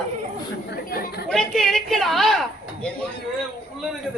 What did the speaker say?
உனக்கு இருக்குடா. உள்ள இருக்குது.